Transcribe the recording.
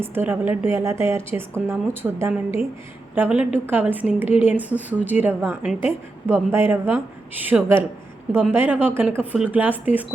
రవ్వ లడ్డు ఎలా తయారు చేసుకుందామో చూద్దామండి. రవ్వ లడ్డుకు కావాల్సిన ఇంగ్రీడియంట్స్ సూజీ రవ్వ అంటే బొంబాయి రవ్వ, షుగర్. బొంబాయి రవ్వ కనుక ఫుల్ గ్లాస్ తీసుకుంటే.